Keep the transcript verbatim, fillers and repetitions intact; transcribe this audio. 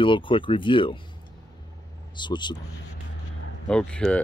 A little quick review. Switch it. Okay.